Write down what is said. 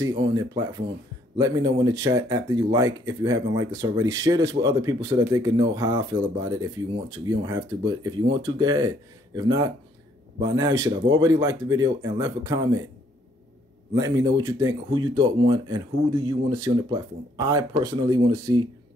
On their platform? Let me know in the chat after you like, if you haven't liked this already. Share this with other people so that they can know how I feel about it if you want to. You don't have to, but if you want to, go ahead. If not, by now you should have already liked the video and left a comment. Let me know what you think, who you thought won, and who do you want to see on the platform. I personally want to see